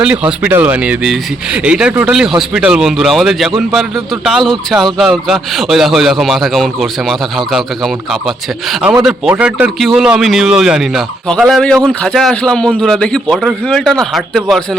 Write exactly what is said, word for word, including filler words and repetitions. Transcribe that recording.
Totally hospital বানিয়ে দিয়েছি। এইটা টোটালি হসপিটাল বন্ধুরা। আমাদের যখন পাড়াটা তো টাল হচ্ছে হালকা হালকা। ওই দেখো, ওই দেখো, মাথা কেমন করছে, মাথা হালকা হালকা কেমন কাঁপাচ্ছে। আমাদের পটারটার কি হলো আমি নিজেও জানি না। সকালে আমি যখন খাঁচায় আসলাম বন্ধুরা, দেখি পটার ফিমেলটা না হাঁটতে পারছে না।